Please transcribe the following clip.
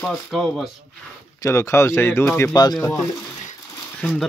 पास खाओ बस। चलो खाओ सही, दूध के पास खाओ। सुंदर।